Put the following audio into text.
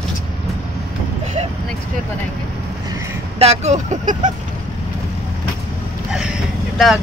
Next year बनाएंगे. डाकू. डाकू.